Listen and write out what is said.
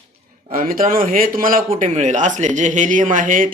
मित्रांनो, हे तुम्हाला कुठे मिळेल? असले जे हेलियम आहे.